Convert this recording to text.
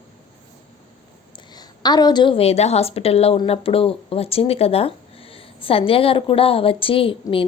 ఆ రోజు వేద హాస్పిటల్లో ఉన్నప్పుడు వచ్చింది కదా, సంధ్య గారు కూడా వచ్చి మీ.